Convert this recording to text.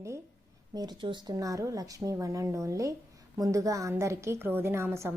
మీరు చూస్తున్నారు Lakshmi one and only. ముందుగా అందరికీ క్రోధినామ.